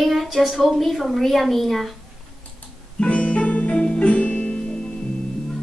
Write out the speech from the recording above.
Zingen Just Hold Me van Maria Mena.